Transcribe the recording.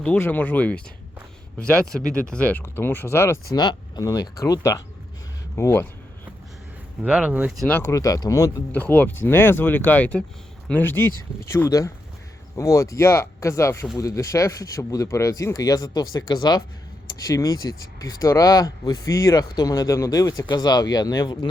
Дуже можливість взяти собі ДТЗ-шку, тому що зараз ціна на них крута. Вот. Зараз на них ціна крута. Тому, хлопці, не зволікайте, не ждіть чуда. Вот, я казав, що буде дешевше, що буде переоцінка. Я за то все казав ще місяць, півтора в ефірах, хто мене давно дивиться, казав, я не